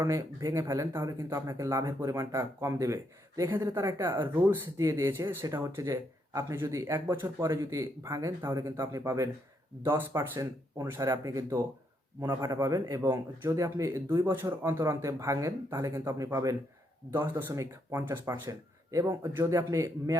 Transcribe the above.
ভেঙে ফেলেন তাহলে কিন্তু আপনাকে লাভের পরিমাণটা কম দেবে। তো এক্ষেত্রে তারা একটা রুলস দিয়ে দিয়েছে, সেটা হচ্ছে যে আপনি যদি 1 বছর পরে যদি ভাঙেন তাহলে কিন্তু আপনি পাবেন 10% অনুসারে আপনি কিন্তু মুনাফাটা পাবেন, এবং যদি আপনি 2 বছর অন্তর অন্তরে ভাঙেন তাহলে কিন্তু আপনি পাবেন 10.50%, এবং যদি আপনি মেয়াদ